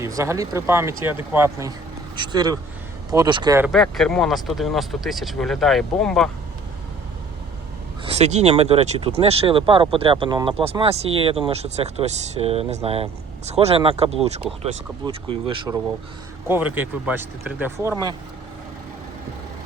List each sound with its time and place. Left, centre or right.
0.0 s speech: centre
8.0 s speech: centre